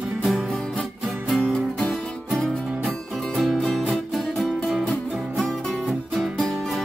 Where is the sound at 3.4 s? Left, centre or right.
Centre.